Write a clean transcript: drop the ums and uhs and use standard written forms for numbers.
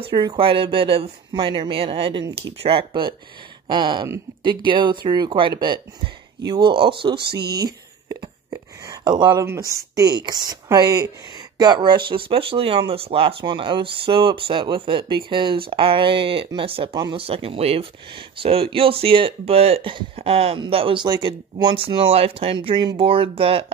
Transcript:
Through quite a bit of MinerMana. I didn't keep track, but did go through quite a bit. You will also see a lot of mistakes. I got rushed, especially on this last one. I was so upset with it because I messed up on the second wave. So you'll see it, but that was like a once-in-a-lifetime dream board that